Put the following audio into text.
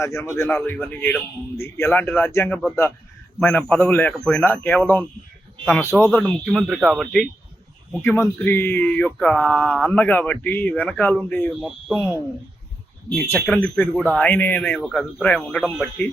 జన్మదినాలు ఇవన్నీ చేయడం ఉంది. ఎలాంటి రాజ్యాంగబద్ధమైన పదవి లేకపోయినా కేవలం తన సోదరుడు ముఖ్యమంత్రి కాబట్టి, ముఖ్యమంత్రి యొక్క అన్న కాబట్టి వెనకాలండి మొత్తం ఈ చక్రం తిప్పేది కూడా ఆయనే అనే ఒక అభిప్రాయం ఉండడం బట్టి.